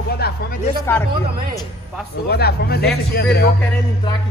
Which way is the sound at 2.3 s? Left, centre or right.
Left.